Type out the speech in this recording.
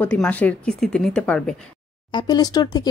প্রতি মাসের কিস্তিতে নিতে পারবে। অ্যাপেল স্টোর থেকে।